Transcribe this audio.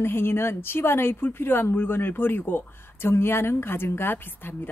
행위는 집안의 불필요한 물건을 버리고 정리하는 과정과 비슷합니다.